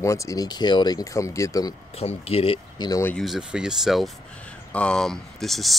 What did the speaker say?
Wants any kale, they can come get them, come get it, you know, and use it for yourself. This is